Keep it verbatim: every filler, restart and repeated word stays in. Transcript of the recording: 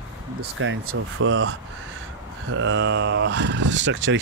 This kinds of uh, uh, structure.